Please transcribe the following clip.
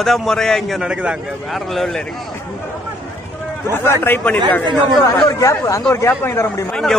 முத முறையா இங்க நடக்குதாங்க, வேற லெவல்ல இருக்கு. புதுசா ட்ரை பண்ணிருக்காங்க. அங்க ஒரு கேப் வாங்கி தர முடியுமா? இங்க.